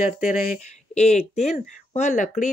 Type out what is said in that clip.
गुजरते रहे। एक दिन वह लकड़ी।